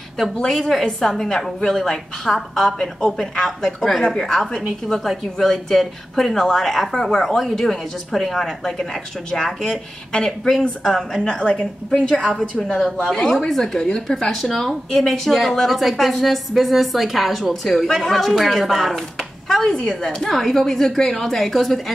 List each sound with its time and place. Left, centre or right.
0.5 s a woman's voice: centre
11.2 s a woman's voice: centre